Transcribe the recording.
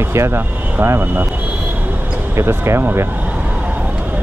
किया था, कहाँ है बंदा? ये तो स्कैम हो गया।